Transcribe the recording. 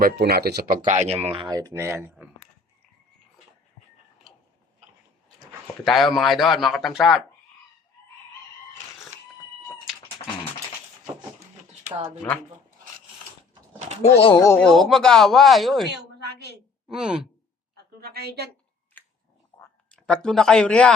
Bye po natin sa pagkain ng mga hayop na yan. Kape tayo mga idol, mga katamsat. Ha? Oo, huwag mag-away. Oy. Masagi. Tatlo na kayo dyan. Tatlo na kayo riyan.